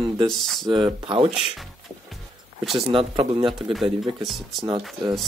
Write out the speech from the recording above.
This pouch, which is probably not a good idea because it's not